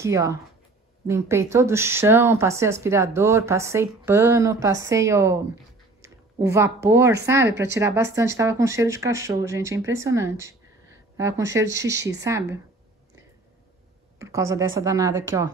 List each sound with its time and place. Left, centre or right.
0.0 s speech: centre
6.4 s speech: centre
14.1 s speech: centre